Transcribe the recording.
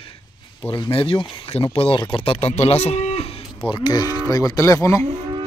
Por el medio, que no puedo recortar tanto el lazo porque traigo el teléfono.